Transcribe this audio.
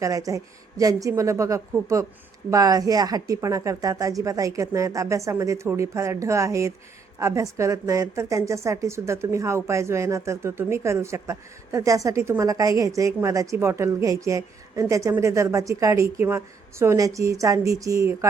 करायचं आहे. ज्यांची मुलं बघा खूप हे हट्टीपणा करतात, अजिबात ऐकत नाहीत, अभ्यासामध्ये थोडीफार ढ आहेत, अभ्यास करत नाहीत, तर त्यांच्यासाठी सुद्धा तुम्ही हा उपाय जो आहे ना तर तो तुम्ही करू शकता. तर त्यासाठी तुम्हाला काय घ्यायचं आहे, एक मधाची बॉटल घ्यायची आहे आणि त्याच्यामध्ये दर्भाची काडी किंवा सोन्याची चांदीची.